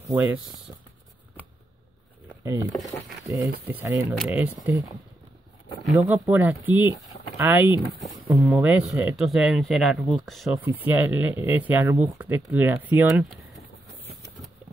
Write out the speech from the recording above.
Pues el este saliendo de este. Luego por aquí hay, como ves, estos deben ser artbooks oficiales, ese artbook de creación.